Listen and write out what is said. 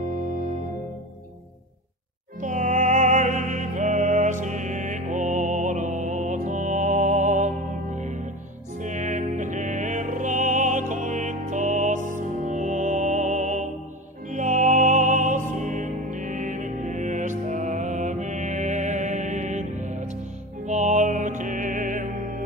Päiväsi odotamme, sen Herra koittaa sua, ja synnin yöstä meidät valkeuteen.